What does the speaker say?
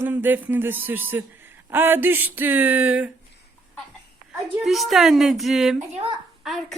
Defne de sürsün. Aa, düştü. Acaba, Düştü anneciğim. Acaba arka.